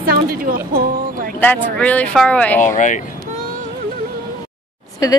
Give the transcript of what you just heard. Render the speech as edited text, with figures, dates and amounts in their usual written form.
Sound to do a whole like. That's really far away. All right. So this